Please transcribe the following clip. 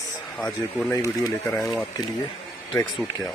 आज एक और नई वीडियो लेकर आया हूँ आपके लिए ट्रैक सूट के।